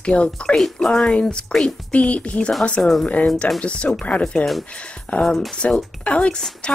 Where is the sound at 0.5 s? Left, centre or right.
Centre.